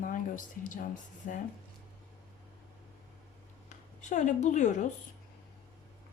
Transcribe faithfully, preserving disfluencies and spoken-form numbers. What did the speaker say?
Göstereceğim size. Şöyle buluyoruz.